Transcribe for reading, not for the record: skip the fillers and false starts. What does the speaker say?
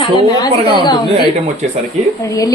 Super గా ఉంటుంది item వచ్చేసరికి.